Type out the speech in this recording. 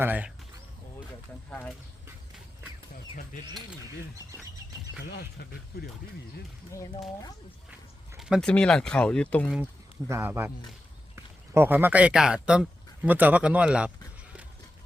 อะไร โอ้ยเดี๋ยวจังทาย ช็อตเด็ดนี่หนีดิ เขาเล่าช็อตเด็ดผู้เดียวที่หนีดิ แน่นอน มันจะมีหลานเขาอยู่ตรงหน้าวัด พอข่อยมาก็เอกาตอนมันเจอพักกันนอนหลับ